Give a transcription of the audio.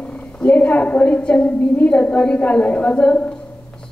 लेखा परीक्षण विधि र तरिकालाई अझ।